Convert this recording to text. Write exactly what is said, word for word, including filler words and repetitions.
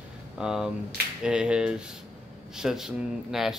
Um, it has sent some nasty.